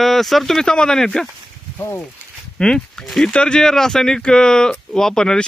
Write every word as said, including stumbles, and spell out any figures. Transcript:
Sir, तुम्ही समाधानी आहेत का? हो. हं? इतर जे रासायनिक अ, वापरणारे.